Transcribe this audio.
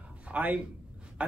I